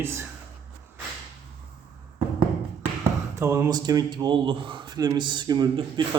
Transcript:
Tavanımız kemik gibi oldu. Filemiz gömüldü. Bir